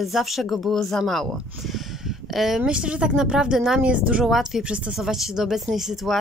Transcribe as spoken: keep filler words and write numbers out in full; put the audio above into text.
Zawsze go było za mało. Myślę, że tak naprawdę nam jest dużo łatwiej przystosować się do obecnej sytuacji.